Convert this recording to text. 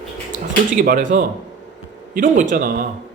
솔직히 말해서 이런 거 있잖아.